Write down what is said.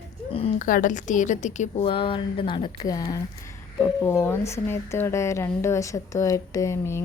കടൽ തീരത്തേക്ക് പോകാൻ വേണ്ടി നടക്കുകയാണ്. അപ്പോൾ പോകുന്ന സമയത്ത് ഇവിടെ രണ്ട് വശത്തുമായിട്ട് മീൻ.